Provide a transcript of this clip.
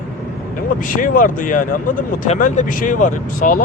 Ama bir şey vardı yani, anladın mı? Temelde bir şey var. Sağlam.